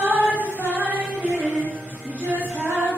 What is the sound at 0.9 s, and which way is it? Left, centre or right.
Child singing, right.